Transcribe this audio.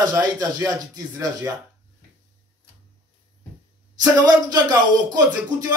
Zvaaita zviya achitizira zviya. Saka vari kutsvaga hoko dzekuti.